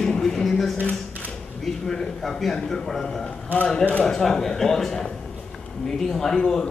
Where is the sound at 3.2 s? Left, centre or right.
Left.